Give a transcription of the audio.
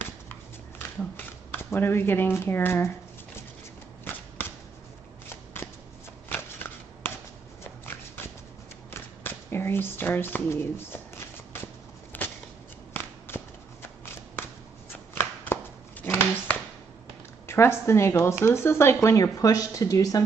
What are we getting here? Aries star seeds. Aries, trust the niggle. So this is like when you're pushed to do something.